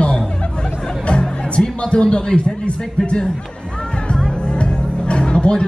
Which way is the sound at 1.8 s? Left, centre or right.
Left.